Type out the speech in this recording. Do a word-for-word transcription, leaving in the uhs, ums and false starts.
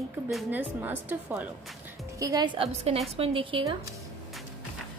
Business must follow. ठीक है guys, अब इसका नेक्स्ट पॉइंट देखिएगा।